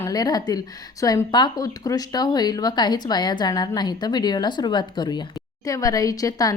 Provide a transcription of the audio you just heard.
चांगले राहतील, स्वयंपाक उत्कृष्ट होईल व काहीच वाया जाणार नाही. तर व्हिडिओला सुरुवात करूया. इथे वरईचे तांदूळ.